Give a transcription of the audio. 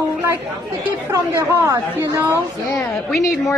Like to give from the heart, you know? Yeah, we need more.